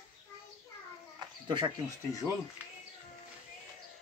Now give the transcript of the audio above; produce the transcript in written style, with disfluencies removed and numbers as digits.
Trouxe aqui uns tijolos.